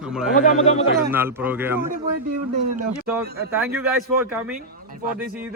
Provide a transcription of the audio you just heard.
നമ്മളെ പെരുന്നാൾ programme. So thank you guys for coming for this Eid.